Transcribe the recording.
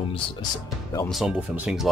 Ensemble films, things